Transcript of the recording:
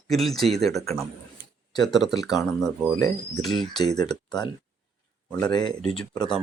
Grill ചെയ്തെടുക്കണം. ചിത്രത്തിൽ കാണുന്നത് പോലെ ഗ്രിൽ ചെയ്തെടുത്താൽ വളരെ രുചിപ്രദം.